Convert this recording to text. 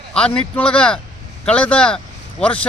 ಆ ನಿಟ್ಟಿನೊಳಗೆ ಕಳೆದ ವರ್ಷ.